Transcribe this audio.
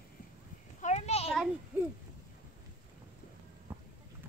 Herman.